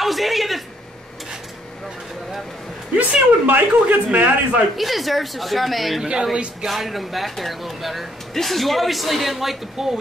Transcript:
How was any of this? I don't remember that happening. You see when Michael gets mad, he's like... He deserves some strumming. You could at least guided him back there a little better. This is you obviously didn't like the pool.